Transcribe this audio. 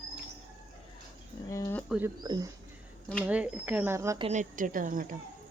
ഒരു നമ്മൾ കിണറിനൊക്കെ നെറ്റിട്ടതാണ് കേട്ടോ.